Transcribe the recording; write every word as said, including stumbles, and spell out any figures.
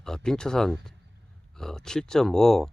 어, 빙초산 어, 칠 점 오.